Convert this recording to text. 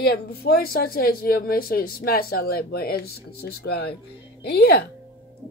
Yeah, before we start today's video, make sure you smash that like button and subscribe. And yeah.